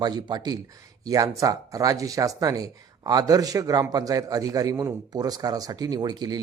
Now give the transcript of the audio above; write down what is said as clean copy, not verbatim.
संभाजी पाटील यांचा राज्य शासनाने आदर्श ग्रामपंचायत अधिकारी म्हणून पुरस्कारासाठी निवड केलेली.